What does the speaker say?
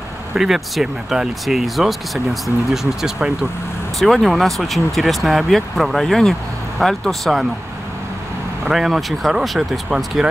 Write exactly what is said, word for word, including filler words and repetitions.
Привет всем, это Алексей Изоски с агентства недвижимости Spaintour. Сегодня у нас очень интересный объект в районе Альто-Сано. Район очень хороший, это испанский район.